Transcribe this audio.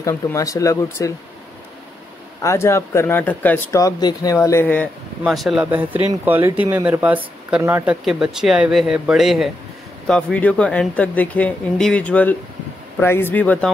Welcome to माशाल्लाह good cell. आज आप कर्नाटक का स्टॉक देखने वाले हैं। माशाल्लाह बेहतरीन क्वालिटी में मेरे पास कर्नाटक के बच्चे आए हुए हैं, बड़े हैं। तो आप वीडियो को एंड तक देखें, इंडिविजुअल प्राइस भी बताऊं।